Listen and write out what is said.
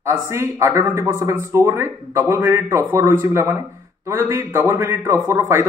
ଆଜି ଆଡ୍ଡା 24/7 ଷ୍ଟୋରରେ ଡବଲ ଭ୍ୟାଲିଡିଟିର ଅଫର ରହିଛି ପିଲାମାନେ। ତୁମେ ଯଦି ଡବଲ ଭ୍ୟାଲିଡିଟିର ଅଫରର ଫାଇଦା।